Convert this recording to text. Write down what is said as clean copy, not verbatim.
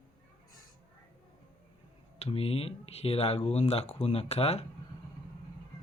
तुम्ही हे रागवून दाखवू नका.